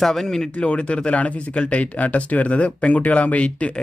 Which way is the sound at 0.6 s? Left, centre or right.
Left.